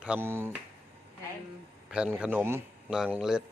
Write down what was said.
ทำ แผ่นขนมนางเล็ก